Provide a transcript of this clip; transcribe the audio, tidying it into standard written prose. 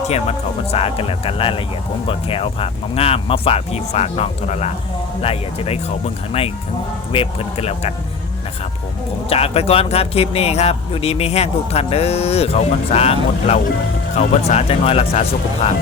เทียนวันเขาพรรษากันแล้วกันรายละเอียดผมก็แค่เอาภาพงามๆมาฝากพี่ฝากน้องเท่านั้นละรายละเอียดจะได้เขาเบิ่งข้างในข้างเว็บเพิ่นกันแล้วกันนะครับผมจากไปก่อนครับคลิปนี้ครับอยู่ดีมีแห้งทุกท่านเด้อเขาพรรษางดเหล้าเขาพรรษาจังน้อยรักษาสุขภาพ